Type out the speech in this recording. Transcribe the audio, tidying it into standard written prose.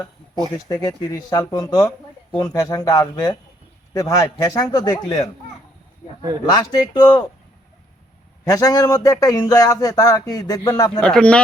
25 থেকে 30 সাল পর্যন্ত কোন ফ্যাশনটা আসবে। তো ভাই ফ্যাশন তো দেখলেন, লাস্টে একটু ফ্যাশনের মধ্যে একটা এনজয় আছে, তা কি দেখবেন না আপনারা? একটা।